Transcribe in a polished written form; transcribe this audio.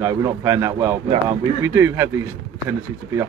We're not playing that well, but we do have these tendencies to be up.